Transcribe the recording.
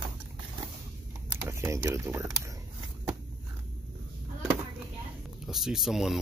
I can't get it to work. I see someone